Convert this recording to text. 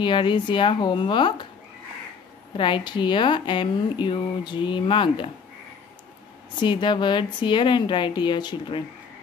Here is your homework. Write here MUG mug. See the words here and write here, children.